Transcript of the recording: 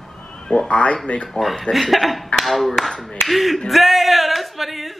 Well, I make art that takes hours to make. Damn, that's funny as